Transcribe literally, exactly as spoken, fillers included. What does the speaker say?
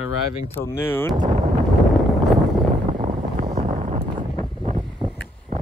Arriving till noon.